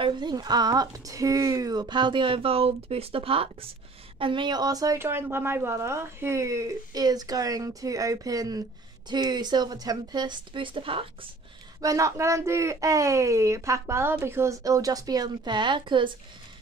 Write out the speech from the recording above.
Opening up two Paldea Evolved booster packs, and we are also joined by my brother, who is going to open two Silver Tempest booster packs. We're not going to do a pack battle because it'll just be unfair, because